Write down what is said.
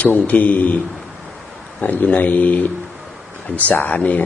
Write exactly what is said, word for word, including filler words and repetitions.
ช่วงที่ อยู่ใน พรรษาเนี่ย